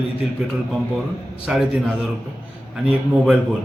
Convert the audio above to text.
येथील पेट्रोल पंपावरून 3,500 रुपये आणि एक मोबाईल फोन.